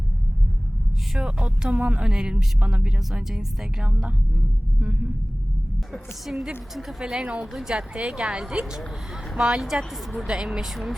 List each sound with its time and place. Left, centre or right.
1.2 s speech: centre
5.9 s speech: centre
7.0 s speech: centre
7.9 s speech: centre